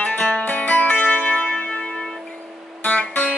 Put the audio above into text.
(no speech)